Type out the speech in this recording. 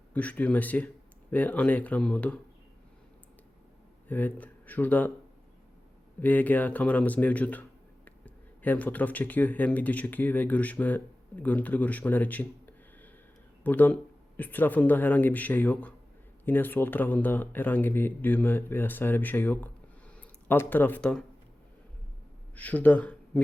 Güç düğmesi ve ana ekran modu. Evet, şurada VGA kameramız mevcut. Hem fotoğraf çekiyor hem video çekiyor ve görüntülü görüşmeler için. Buradan üst tarafında herhangi bir şey yok. Yine sol tarafında herhangi bir düğme vesaire bir şey yok. Alt tarafta şurada.